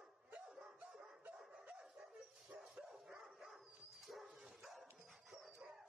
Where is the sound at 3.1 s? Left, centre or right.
Centre.